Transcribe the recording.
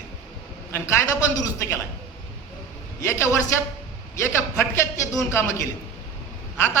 आणि कायदा पण दुरुस्त केला. एका वर्षात एका फटक्यात ते दोन कामं केले. आता.